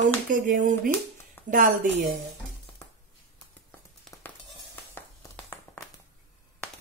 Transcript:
के गेहूं भी डाल दिए हैं।